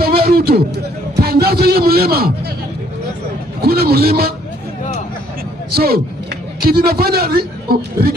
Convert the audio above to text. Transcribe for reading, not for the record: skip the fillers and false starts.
Samoei Ruto, tangaza hiyo mlima, kule mlima. So kitu inafanya.